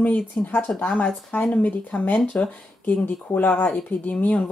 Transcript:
Medizin hatte damals keine Medikamente gegen die Cholera-Epidemie und